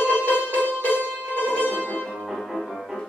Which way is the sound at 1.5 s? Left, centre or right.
Left.